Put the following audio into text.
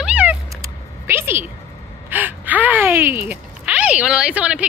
Come here. Gracie. Hi. Hi. Eliza want to pick